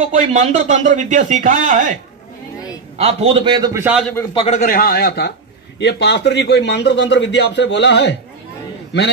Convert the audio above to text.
कोई मंत्र तंत्र विद्या सिखाया है? आप भूत प्रेत पिशाच पकड़ कर यहां आया था, ये पास्टर जी कोई मंत्र तंत्र विद्या आपसे बोला है? मैंने।